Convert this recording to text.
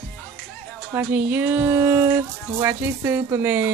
Watching you, watching Superman.